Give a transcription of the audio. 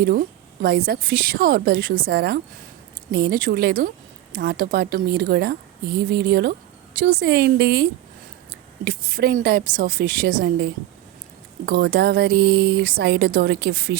మీరు Vizag fish harbour చూసారా? నేను చూడలేదు. నాతో పాటు మీరు కూడా ఈ వీడియోలో చూసేయండి. Different types of fishes అండి. గోదావరి సైడ్ దొరికే ఫిష్.